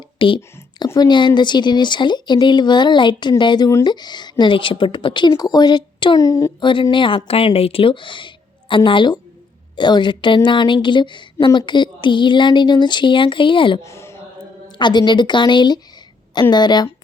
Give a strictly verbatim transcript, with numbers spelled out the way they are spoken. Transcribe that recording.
പൊട്ടി. അപ്പോൾ ഞാൻ എന്താ ചെയ്തതെന്ന് വെച്ചാൽ, എന്റെ കയ്യിൽ വേറെ ലൈറ്റർ ഉണ്ടായത് കൊണ്ട് ഞാൻ രക്ഷപ്പെട്ടു. പക്ഷേ എനിക്ക് ഒരൊറ്റ ഒരെണ്ണമേ ആക്കാനുണ്ടായിട്ടുള്ളൂ. എന്നാലും ഒരൊറ്റ എണ്ണമാണെങ്കിലും നമുക്ക് തീയില്ലാണ്ട് ഇനിയൊന്നും ചെയ്യാൻ കഴിയില്ലല്ലോ. അതിന്റെ അടുക്കാണെങ്കിൽ എന്താ പറയുക.